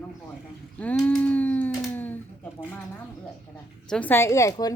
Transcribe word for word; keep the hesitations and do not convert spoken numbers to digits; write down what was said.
น้องคอยนะ อืม จะบ่มาน้ำเอื้อยก็ได้ สงสัยเอื้อยคน